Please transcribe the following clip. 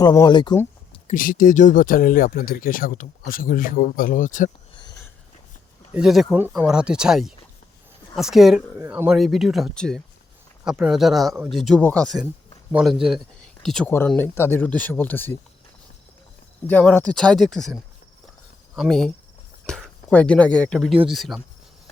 আসসালামু আলাইকুম, কৃষিতে জৈব চ্যানেলে আপনাদেরকে স্বাগতম। আশা করি সবাই ভালো আছেন। এই যে দেখুন আমার হাতে ছাই। আজকের আমার এই ভিডিওটা হচ্ছে, আপনারা যারা যে যুবক আছেন, বলেন যে কিছু করার নেই, তাদের উদ্দেশ্যে বলতেছি যে আমার হাতে ছাই দেখতেছেন। আমি কয়েকদিন আগে একটা ভিডিও দিছিলাম।